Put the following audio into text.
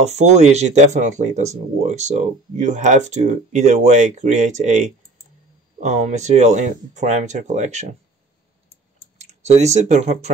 Foliage, it definitely doesn't work. So you have to either way create a material in parameter collection. So this is a